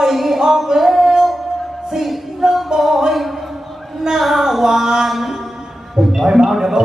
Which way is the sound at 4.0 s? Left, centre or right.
Centre.